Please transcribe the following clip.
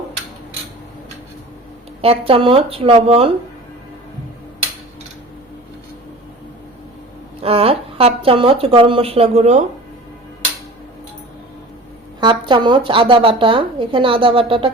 1 চামচ লবণ আর হাফ চামচ গরম মশলা গুঁড়ো, হাফ চামচ আদা বাটা। এখানে আদা বাটাটা